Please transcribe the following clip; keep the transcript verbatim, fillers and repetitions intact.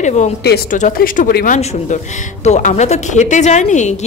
এবং টেস্টও যথেষ্ট পরিমাণ সুন্দর। তো আমরা তো খেতে যাইনি।